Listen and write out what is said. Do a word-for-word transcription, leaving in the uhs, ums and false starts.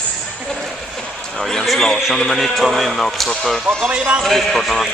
Ja, Jens Larsson nummer nitton inne också för Frisportarna.